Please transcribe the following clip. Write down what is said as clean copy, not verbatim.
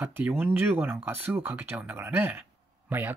って45なんかすぐ書けちゃうんだからね。まあ、